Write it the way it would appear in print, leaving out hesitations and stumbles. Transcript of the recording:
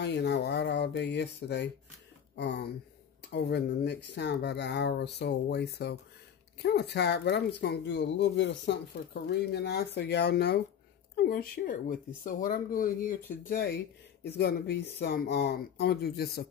And I was out all day yesterday, over in the next town, about an hour or so away. So kind of tired, but I'm just going to do a little bit of something for Kareem and I, so y'all know I'm going to share it with you. So what I'm doing here today is going to be some, I'm going to do just a